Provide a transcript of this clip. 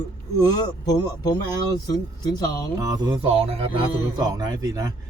เออผมเอา002 002นะครับนะ002นะ FC นะ